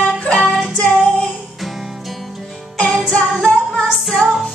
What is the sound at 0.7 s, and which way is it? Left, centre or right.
Female singing, left.